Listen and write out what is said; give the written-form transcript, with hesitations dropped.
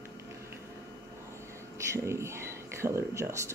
Okay, color adjust.